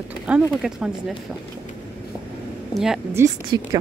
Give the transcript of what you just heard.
1,99 €. Il y a 10 sticks.